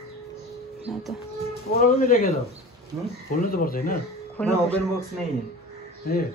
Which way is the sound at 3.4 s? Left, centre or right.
Left.